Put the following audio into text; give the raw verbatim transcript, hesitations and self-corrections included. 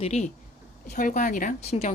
들이 혈관이랑 신경.